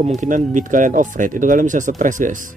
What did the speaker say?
Kemungkinan bit kalian off rate, itu kalian bisa stres guys.